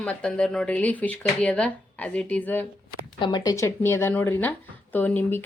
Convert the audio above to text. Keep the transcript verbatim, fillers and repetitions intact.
ಮತ್ತಂದ್ರೆ ನೋಡ್ರಿ, ಇಲ್ಲಿ fish curry ಅದ, as it is. ಟಮಟೆ ಚಟ್ನಿ ಅದ ನೋಡ್ರಿ ನಾ. ತೋ ನಿಂಬಿ.